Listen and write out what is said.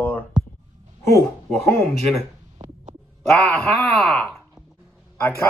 Whew, we're home, Jenny. Aha! I